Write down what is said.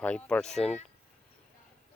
5%।